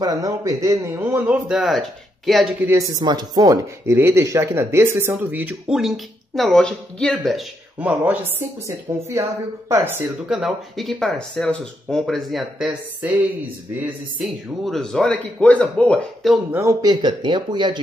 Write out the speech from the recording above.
Para não perder nenhuma novidade. Quer adquirir esse smartphone? Irei deixar aqui na descrição do vídeo o link na loja GearBest, uma loja 100% confiável, parceira do canal e que parcela suas compras em até 6 vezes sem juros. Olha que coisa boa! Então não perca tempo e